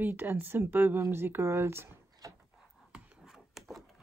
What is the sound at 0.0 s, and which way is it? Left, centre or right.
Speech, right.